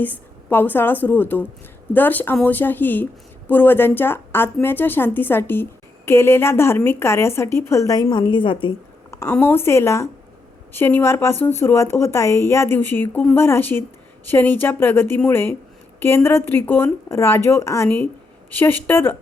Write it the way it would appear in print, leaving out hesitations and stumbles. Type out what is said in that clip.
पावसाळा सुरू होतो. दर्श अमावस्या ही पूर्वजांच्या आत्म्याच्या शांतीसाठी केलेल्या धार्मिक कार्यासाठी फलदायी मानली जाते. अमावस्येला शनिवारपासून सुरुवात होत आहे. या दिवशी कुंभ राशीत शनीच्या प्रगतीमुळे केंद्र त्रिकोण राजयोग आणि षष्ठ.